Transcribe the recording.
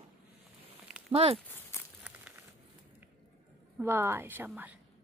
Mı? Vay şamar.